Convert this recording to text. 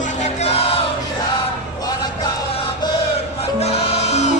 Kau diam, walau kau tak bermata.